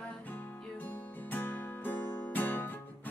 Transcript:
You.